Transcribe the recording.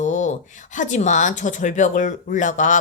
하지만 저 절벽을 올라가.